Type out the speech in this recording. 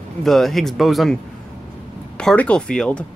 The Higgs boson particle field.